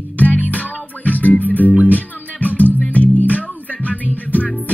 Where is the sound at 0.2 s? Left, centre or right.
Left.